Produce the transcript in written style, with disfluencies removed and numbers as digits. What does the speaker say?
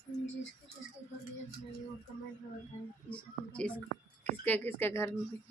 जिसके जिसके घर गया नहीं वो कमेंट में बताएं। किसके किसके घर में।